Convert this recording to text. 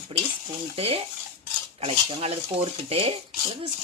இப்படி ஸ்பூன்ட்டு கலக்கிக்கோங்க, அல்லது ஃபோர்க்கிட்டு அல்லது.